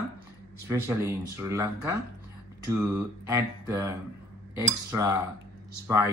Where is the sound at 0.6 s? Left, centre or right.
Centre.